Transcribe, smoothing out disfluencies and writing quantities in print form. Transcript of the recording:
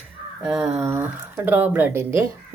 Draw ബ്ലഡിന്റെ.